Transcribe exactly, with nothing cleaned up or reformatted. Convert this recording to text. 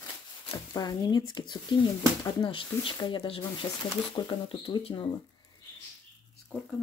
Как по-немецки цукини будет. Одна штучка. Я даже вам сейчас скажу, сколько она тут вытянула. Сколько она.